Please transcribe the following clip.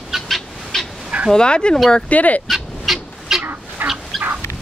Well, that didn't work, did it?